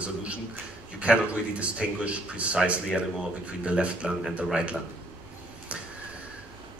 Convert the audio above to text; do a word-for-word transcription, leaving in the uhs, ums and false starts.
Resolution, you cannot really distinguish precisely anymore between the left lung and the right lung.